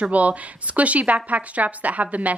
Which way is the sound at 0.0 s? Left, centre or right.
Right.